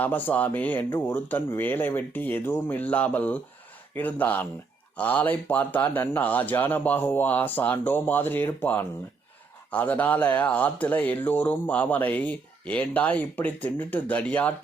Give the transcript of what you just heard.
ராமசாமி என்று ஒருத்தன் வேலை வெட்டி எதுவும் இல்லாமல் இருந்தான். ஆளை பார்த்தா நன்ன ஆஜானபாகுவா சாண்டோ மாதிரி இருப்பான். அதனால ஆத்துல எல்லோரும் அவனை ஏண்டா இப்படி தின்னுட்டு தடியாட்டம்.